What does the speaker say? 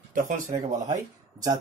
তখন সেটাকে বলা হয়।